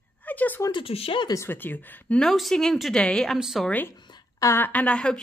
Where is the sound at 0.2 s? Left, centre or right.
Left.